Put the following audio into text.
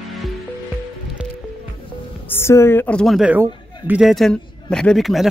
سي رضوان باعو، بداية مرحبا بك معنا.